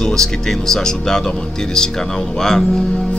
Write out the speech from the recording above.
Que têm nos ajudado a manter este canal no ar.